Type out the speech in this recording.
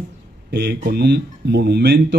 con un monumento.